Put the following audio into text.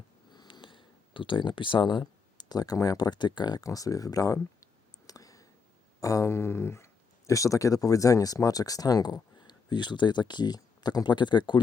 Tutaj napisane. To taka moja praktyka, jaką sobie wybrałem. Jeszcze takie dopowiedzenie, smaczek z tango. Widzisz tutaj taką plakietkę.